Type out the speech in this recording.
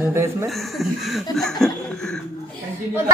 है इसमें।